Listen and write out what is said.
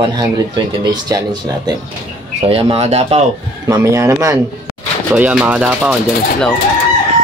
120 days challenge natin. So ayan mga kadapaw, mamaya naman. So ayan mga kadapaw, andyan na sila oh.